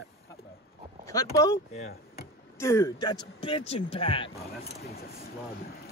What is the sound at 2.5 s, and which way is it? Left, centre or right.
A man's voice, centre.